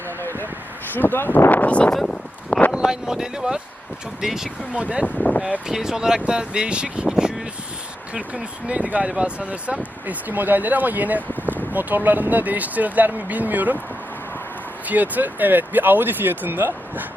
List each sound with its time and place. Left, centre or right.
0.2 s a sound: left
0.9 s speech: left
1.5 s speech: left
1.9 s speech: centre
2.5 s a sound: left
2.8 s speech: centre
4.7 s speech: right
5.6 s speech: centre
10.1 s speech: right
14.8 s speech: right